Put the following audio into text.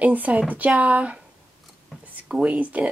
Inside the jar, squeezed in.